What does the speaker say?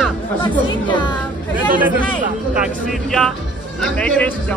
Ταξίδια, real estate. Ταξίδια, γυναίκες και.